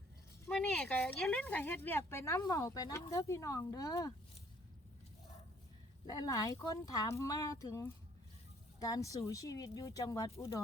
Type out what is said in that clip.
มื้อนี้ก็ยายลินก็เฮ็ดเวียกไปนำเว้าไปนำเด้อพี่น้องเด้อ หลายๆคนถามมาถึงการสู่ชีวิตอยู่จังหวัดอุดร